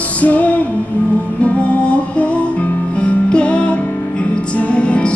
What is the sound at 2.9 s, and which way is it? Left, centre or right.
Music, left.